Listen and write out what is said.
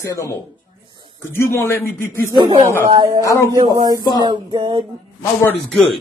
Here no more. Because you won't let me be peaceful in my own house. I don't give a fuck. No good. My word is good.